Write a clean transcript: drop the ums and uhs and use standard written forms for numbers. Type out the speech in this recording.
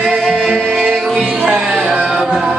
We have.